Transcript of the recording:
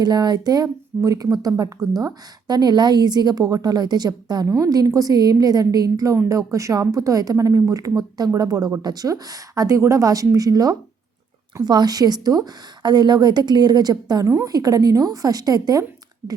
ఎలా అయితే మురికి మొత్తం పట్టుకుందో దాన్ని ఎలా ఈజీగా పోగొట్టాలో అయితే చెప్తాను. దీనికోసం ఏం లేదండి, ఇంట్లో ఉండే ఒక షాంపూతో అయితే మనం ఈ మురికి మొత్తం కూడా పోగొట్టచ్చు. అది కూడా వాషింగ్ మిషన్లో వాష్ చేస్తూ అది ఎలాగైతే క్లియర్గా చెప్తాను. ఇక్కడ నేను ఫస్ట్ అయితే